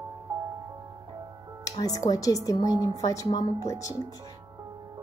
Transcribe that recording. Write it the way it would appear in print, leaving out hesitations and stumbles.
Azi cu aceste mâini îmi faci, mamă, plăcinte.